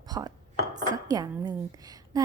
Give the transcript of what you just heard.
Pot สักอย่างหนึ่ง